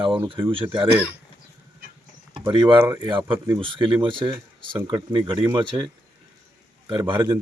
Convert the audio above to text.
આવવાનું થયું છે ત્યારે પરિવાર એ આફતની મુશ્કેલીમાં છે, સંકટની ઘડીમાં છે, ત્યારે ભારતીય જનતા